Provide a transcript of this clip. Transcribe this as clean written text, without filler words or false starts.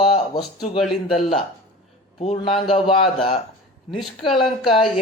ವಸ್ತುಗಳಿಂದಲ್ಲ, ಪೂರ್ಣಾಂಗವಾದ ನಿಷ್ಕಳಂಕ.